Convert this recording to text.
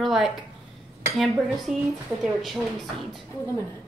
They're like hamburger seeds, but they were chili seeds. Wait a minute.